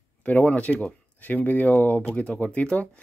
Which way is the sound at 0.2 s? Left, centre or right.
Left.